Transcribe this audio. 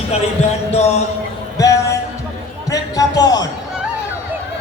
শিকারী ব্যান্ড দল, ব্যান্ড প্রেক্ষাপট।